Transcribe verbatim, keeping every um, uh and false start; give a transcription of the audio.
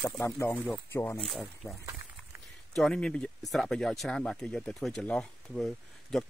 ចាប់ផ្ដើមដងយកជ័រហ្នឹងទៅបាទជ័រនេះមានសារៈប្រយោជន៍ច្រើនបាទគេយកទៅធ្វើចន្លោះធ្វើយក។